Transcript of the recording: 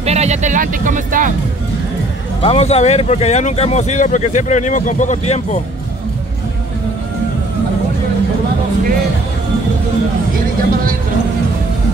Ver allá adelante cómo está. Vamos a ver, porque ya nunca hemos ido, porque siempre venimos con poco tiempo. Vienen ya para adentro.